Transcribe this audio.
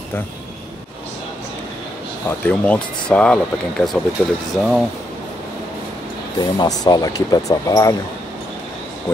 Tá? Ó, tem um monte de sala para quem quer só ver televisão. Tem uma sala aqui para trabalho, com